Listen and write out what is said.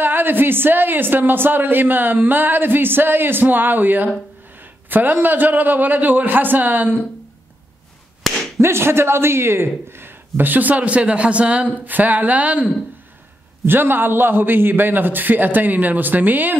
عرف يسايس لما صار الإمام، ما عرف يسايس معاوية، فلما جرب ولده الحسن نجحت القضية. بس شو صار بسيدنا الحسن؟ فعلا جمع الله به بين فئتين من المسلمين.